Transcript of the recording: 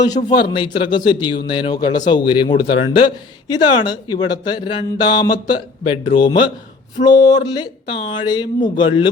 അത്യാവശ്യം ഫർണിച്ചറൊക്കെ സെറ്റ് ചെയ്യുന്നതിനൊക്കെയുള്ള സൗകര്യം കൊടുത്തിട്ടുണ്ട്. ഇതാണ് ഇവിടുത്തെ രണ്ടാമത്തെ ബെഡ്റൂം. ഫ്ലോറിൽ താഴെയും മുകളിലും.